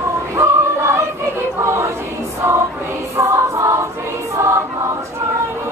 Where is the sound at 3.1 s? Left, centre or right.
Right.